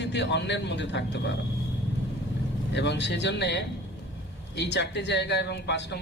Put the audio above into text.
অন্যের মধ্যে থাকতে পারো। এবং সেজন্যে এই চারটে জায়গা এবং 5 নম্বর।